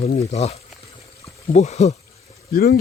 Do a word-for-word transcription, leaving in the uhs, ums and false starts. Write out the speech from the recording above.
합니다. 뭐 이런.